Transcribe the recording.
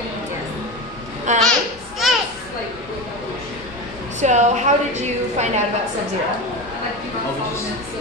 Yes. So how did you find out about Subzero?